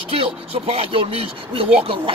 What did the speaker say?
Still supply your needs when you walk upright.